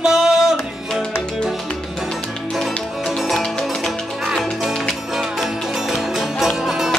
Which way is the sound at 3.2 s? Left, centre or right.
Centre.